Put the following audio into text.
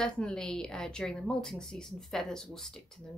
Certainly during the moulting season, feathers will stick to them.